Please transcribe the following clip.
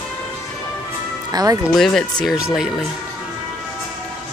I like live at Sears lately.